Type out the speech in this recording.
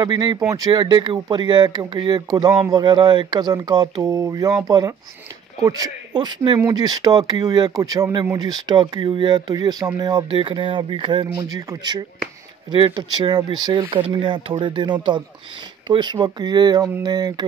अभी नहीं पहुंचे, अड्डे के ऊपर ही है क्योंकि ये गोदाम वगैरह है कज़न का। तो यहाँ पर कुछ उसने मुंजी स्टॉक की हुई है, कुछ हमने मुंजी स्टॉक की हुई है। तो ये सामने आप देख रहे हैं, अभी खैर मुंजी कुछ रेट अच्छे हैं, अभी सेल करनी है थोड़े दिनों तक। तो इस वक्त ये हमने।